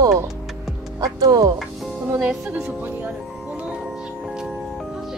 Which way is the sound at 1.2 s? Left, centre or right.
Right.